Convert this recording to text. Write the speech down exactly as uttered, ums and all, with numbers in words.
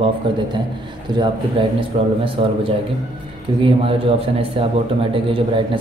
Of कर देते हैं तो जो आपकी ब्राइटनेस प्रॉब्लम है सॉल्व हो जाएगी, क्योंकि हमारा जो ऑप्शन है इससे आप ऑटोमेटिकली जो ब्राइटनेस।